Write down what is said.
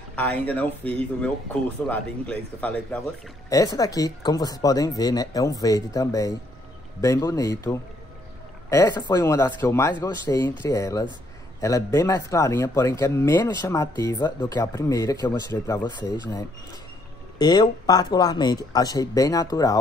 Ainda não fiz o meu curso lá de inglês que eu falei pra vocês. Essa daqui, como vocês podem ver, né, é um verde também, bem bonito. Essa foi uma das que eu mais gostei entre elas. Ela é bem mais clarinha, porém que é menos chamativa do que a primeira que eu mostrei pra vocês, né? Eu, particularmente, achei bem natural.